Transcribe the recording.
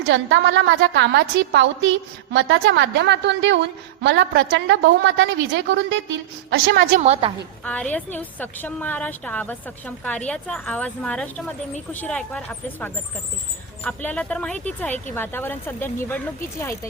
जनता मला माझ्या कामाची पावती मताच्या माध्यमातून देऊन मला प्रचंड बहुमताने विजय करून देतील असे माझे मत आहे. RS news, सक्षम महाराष्ट्र, आवाज सक्षम कार्याचा आवाज महाराष्ट्रामध्ये मी खुशी रायकवार आपले स्वागत करते. आपल्याला तर माहितीच आहे की वातावरण सध्या निवडणुकीचे आहे. तर.